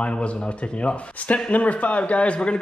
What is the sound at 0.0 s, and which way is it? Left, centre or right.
A man's voice, left.